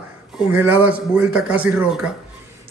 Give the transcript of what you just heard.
congeladas, vuelta casi roca.